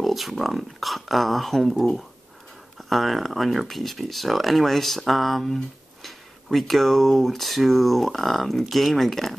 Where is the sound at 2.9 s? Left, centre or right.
Centre.